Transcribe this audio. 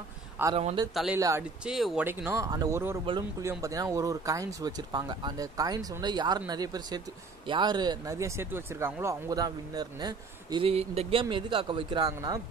அதை வந்து தலையில் அடித்து உடைக்கணும். அந்த ஒரு ஒரு பலூனுக்குள்ளேயும் பார்த்தீங்கன்னா ஒரு ஒரு காயின்ஸ் வச்சுருப்பாங்க. அந்த காயின்ஸ் வந்து யார் நிறைய சேர்த்து வச்சுருக்காங்களோ அவங்க தான் வின்னர்னு. இது இந்த கேம் எதுக்காக வைக்கிறாங்கன்னா,